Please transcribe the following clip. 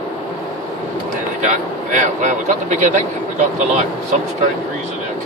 There we go. Now, well, we've got the beginning and we've got the light. For some strange reason our